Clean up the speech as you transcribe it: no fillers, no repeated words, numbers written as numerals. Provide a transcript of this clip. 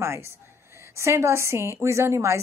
Sendo assim, os animais